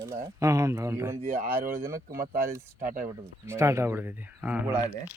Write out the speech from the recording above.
ಎಲ್ಲ. ಹಾಂ ಹ್ಞೂ ಹ್ಞೂ ಈ ಒಂದು 6-7 ದಿನಕ್ಕೆ ಮತ್ತೆ ಅಲ್ಲಿ ಸ್ಟಾರ್ಟ್ ಆಗಿಬಿಟ್ಟದ. ಸ್ಟಾರ್ಟ್ ಆಗ್ಬಿಡ್ತೈತಿ, ಹಾಂ. ಅಲ್ಲಿ.